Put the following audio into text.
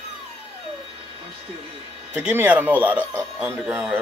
I'm still here. Forgive me, I don't know a lot of underground.